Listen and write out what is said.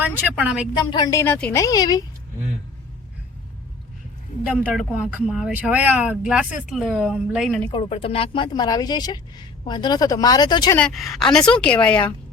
છે પણ આમ એકદમ ઠંડી નથી નહીં એવી. એકદમ તડકો આંખમાં આવે છે. હવે આ ગ્લાસીસ લઈને નીકળવું પડે. તમને આંખમાં તમારે આવી જાય છે, વાંધો ન થતો. મારે તો છે ને, આને શું કહેવાય આ?